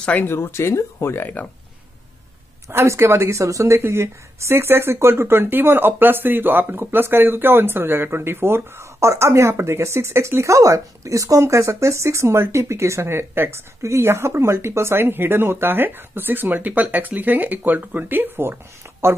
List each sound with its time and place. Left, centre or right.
0.2 s speech: left
2.7 s a woman's voice: right